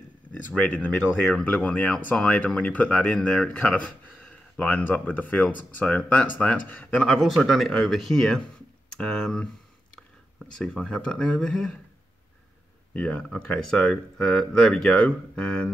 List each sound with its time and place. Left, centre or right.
0.3 s speech: centre
7.2 s speech: centre
12.9 s speech: centre